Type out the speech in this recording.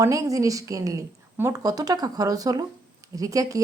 অনেক জিনিস কিনলি, মোট কত টাকা খরচ হলো? রিকা কি?